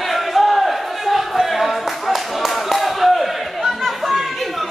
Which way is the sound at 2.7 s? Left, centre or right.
Centre.